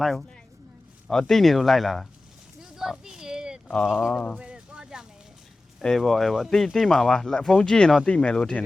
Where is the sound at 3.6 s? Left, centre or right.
Centre.